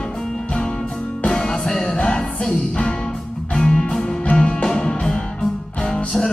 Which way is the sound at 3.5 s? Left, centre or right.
Centre.